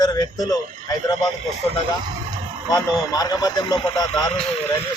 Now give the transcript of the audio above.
ఇద్దరు వ్యక్తులు హైదరాబాద్కు వస్తుండగా వాళ్ళు మార్గమధ్యంలో పడ్డ దారు రైల్వే.